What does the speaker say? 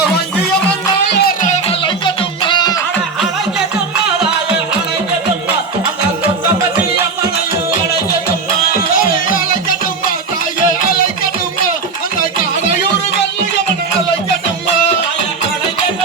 வஞ்சியம்மன் தாயாரே அழைக்கட்டுமா. அழைக்கட்டுமா தாயே அழைக்கட்டுமா, அந்த கொத்தம்பட்டி அம்மனையும் அழைக்கட்டுமா. அழைக்கட்டுமா தாயே அழைக்கட்டுமா, அந்த காடையூர் வெள்ளியம்மன் அழைக்கட்டுமா.